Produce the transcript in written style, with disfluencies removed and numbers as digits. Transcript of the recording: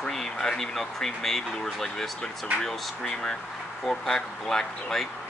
Cream. I didn't even know Cream made lures like this, but it's a real screamer. 4-pack black light.